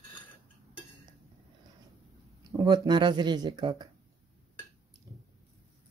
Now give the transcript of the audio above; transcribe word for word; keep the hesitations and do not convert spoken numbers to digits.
Вот на разрезе как.